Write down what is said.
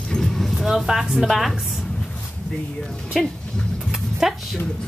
A little fox in the box. Chin. Touch.